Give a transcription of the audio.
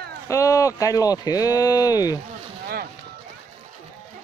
Qaib loj thiab.